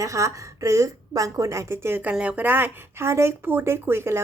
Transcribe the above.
นะคะ หรือบางคนอาจจะเจอกันแล้วก็ได้ ถ้าได้พูดได้คุยกันแล้ว